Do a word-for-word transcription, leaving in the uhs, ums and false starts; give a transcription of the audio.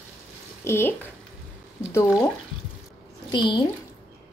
एक, दो, तीन।